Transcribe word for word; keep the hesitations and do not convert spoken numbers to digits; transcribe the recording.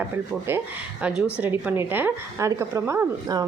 Apple போட்டு juice ready பண்ணிட்டேன். அதுக்கப்புறமா.